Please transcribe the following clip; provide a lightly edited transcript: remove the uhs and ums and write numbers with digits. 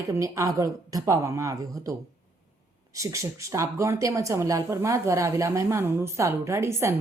કાર્યક્રમને આગળ ધપાવવામાં આવ્યો હતો. શિક્ષક સ્ટાફગણ તેમજ ચમનલાલ પરમાર દ્વારા આવેલા મહેમાનોનું સાલ ઓઢાડી સન્માન.